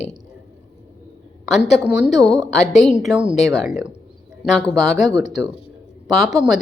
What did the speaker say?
అంతకుముందు అద్దె ఇంట్లో ఉండేవాళ్ళు. నాకు బాగా గుర్తు. పాప.